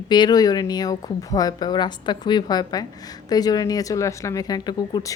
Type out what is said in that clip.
বেরোই ওরে নিয়ে, ও খুব ভয় পায়, ও রাস্তা খুবই ভয় পায়। তো এই জোরে নিয়ে চলে আসলাম। এখানে একটা কুকুর।